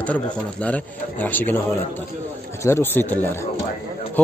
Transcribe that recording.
Bu holatlari yaxshigina holatda. Akalar, усилитель lari.